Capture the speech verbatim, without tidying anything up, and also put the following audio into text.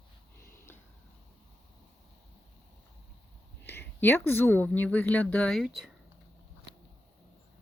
Як зовні виглядають?